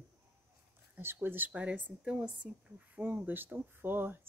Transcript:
As coisas parecem tão assim profundas, tão fortes.